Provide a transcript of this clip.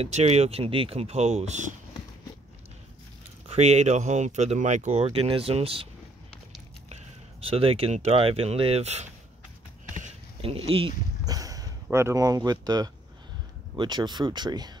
Material can decompose. Create a home for the microorganisms so they can thrive and live and eat right along with your fruit tree.